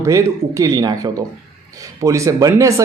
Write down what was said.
ભેદ ઉકેલી નાખ્યો હતો. પોલીસે બંને.